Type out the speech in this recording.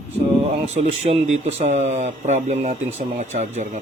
So, ang solusyon dito sa problem natin sa mga charger na